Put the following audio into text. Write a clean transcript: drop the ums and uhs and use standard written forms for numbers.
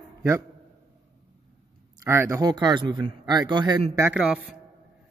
Yep. All right, the whole car's moving. All right, go ahead and back it off.